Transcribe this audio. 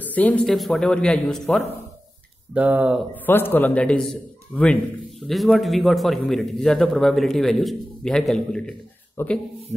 Same steps whatever we have used for the first column, that is wind. So this is what we got for humidity. These are the probability values we have calculated. Okay.